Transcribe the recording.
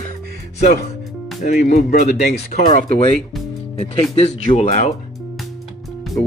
So let me move Brother Dank's car off the way and take this jewel out. But